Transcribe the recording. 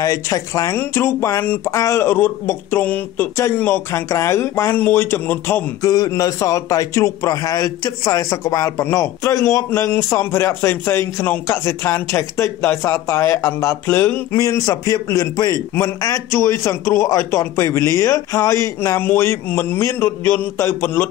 ឆេះខ្លាំង ជ្រូកបានផ្អើលរត់បុកទ្រុងចេញមកខាងក្រៅបានមួយចំនួនធំ គឺនៅសល់តែជ្រូកប្រហែលជិត40ក្បាលប៉ុណ្ណោះ ត្រូវងាប់នឹងសម្ភារៈផ្សេងៗក្នុងកសិដ្ឋានឆេះខ្ទេច ដោយសារតែអណ្ដាតភ្លើងមានសភាពលឿនពេក មិនអាចជួយសង្គ្រោះឲ្យទាន់ពេលវេលា ហើយណាមួយមិនមានរថយន្តទៅពន្លត់។